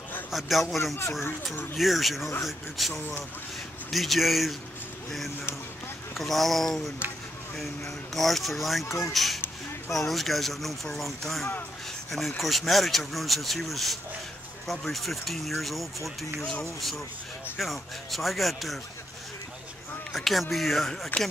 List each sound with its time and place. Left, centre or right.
0.3 s speech: centre
6.1 s speech: centre
8.1 s speech: centre
8.8 s speech: left
9.1 s speech: centre
17.6 s speech: centre
20.1 s speech: centre